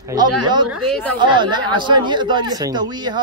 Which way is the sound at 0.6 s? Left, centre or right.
Right.